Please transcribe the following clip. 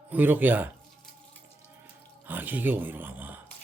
Kuyruk yağı. Hakiki kuyruk ama.